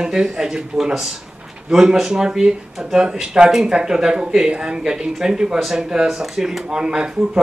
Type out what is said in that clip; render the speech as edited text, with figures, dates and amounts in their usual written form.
As a bonus. Those must not be the starting factor that, okay, I am getting 20% subsidy on my food.